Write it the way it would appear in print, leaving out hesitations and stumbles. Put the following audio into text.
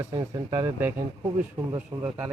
সেন্টারে দেখেন খুবই সুন্দর সুন্দর।